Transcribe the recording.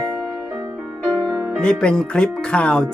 นี่เป็นคลิปข่าว